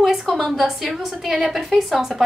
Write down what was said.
Com esse comando da Siri você tem ali a perfeição. Você pode